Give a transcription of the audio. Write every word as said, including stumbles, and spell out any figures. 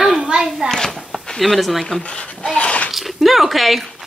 I don't like that. Emma doesn't like them. They're okay.